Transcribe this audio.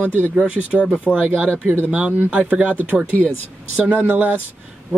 Through the grocery store before I got up here to the mountain, I forgot the tortillas. So nonetheless, we're